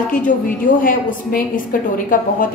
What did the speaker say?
की जो वीडियो है उसमें इस कटोरे का बहुत